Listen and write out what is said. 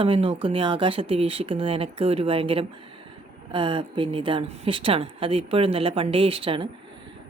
സമയം നോക്കുന്ന ആകാശത്തെ വീക്ഷിക്കുന്നത് എനിക്ക് ഒരു ഭയങ്കരം പിന്നെ ഇതാണ്, ഇഷ്ടമാണ്. അത് ഇപ്പോഴൊന്നുമല്ല, പണ്ടേ ഇഷ്ടമാണ്.